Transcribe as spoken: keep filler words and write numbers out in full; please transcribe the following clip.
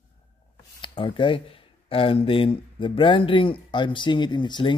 Okay, and then the branding, I'm seeing it in its length.